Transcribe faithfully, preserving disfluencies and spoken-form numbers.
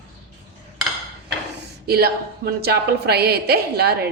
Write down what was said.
ఇలా మన చేపలు ఫ్రై అయితే ఇలా రెడీ.